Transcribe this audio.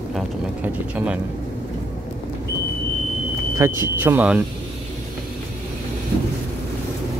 那准备开启车门，开启车门。